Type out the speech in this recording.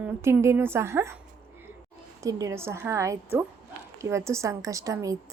ತಿಂಡಿನೂ ಸಹ ಆಯಿತು. ಇವತ್ತು ಸಂಕಷ್ಟಮಿ ಇತ್ತು.